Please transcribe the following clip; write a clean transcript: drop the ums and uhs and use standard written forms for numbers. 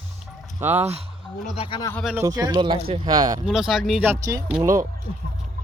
আহ মূলো দেখানো হবে লোককে। খুব সুন্দর লাগছে। হ্যাঁ, মূলো শাক নিয়ে যাচ্ছি। মূলো।